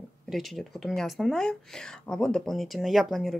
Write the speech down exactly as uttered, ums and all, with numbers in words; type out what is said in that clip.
Речь идет, вот у меня основная, а вот дополнительно. Я планирую.